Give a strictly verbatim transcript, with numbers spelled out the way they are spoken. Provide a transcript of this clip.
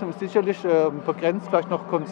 Sicherlich äh, begrenzt vielleicht noch.